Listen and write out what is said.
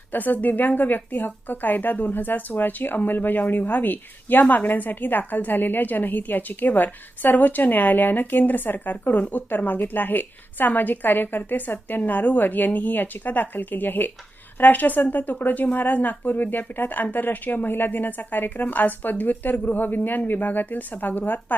तसंच दिव्यांग व्यक्ती हक्क कायदा 2016ची अंमलबजावणी व्हावी या मागण्यांसाठी दाखल झालेल्या जनहित याचिकेवर सर्वोच्च न्यायालयानं केंद्र सरकारकडून उत्तर मागितलं आहे. सामाजिक कार्यकर्ते सत्यन नारुवर यांनी ही याचिका दाखल केली आहे. राष्ट्रसंत तुकडोजी महाराज नागपूर विद्यापीठात आंतरराष्ट्रीय महिला दिनाचा कार्यक्रम आज पदव्युत्तर गृहविज्ञान विभागातील सभागृहात पार.